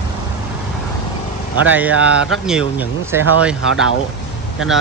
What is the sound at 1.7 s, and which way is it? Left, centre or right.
Speech, centre.